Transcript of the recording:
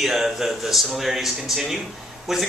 The similarities continue with the